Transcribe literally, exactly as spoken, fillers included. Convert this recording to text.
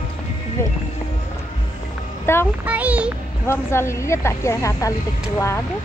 Vê. Então, aí, vamos ali, tá aqui, já tá ali aqui do lado.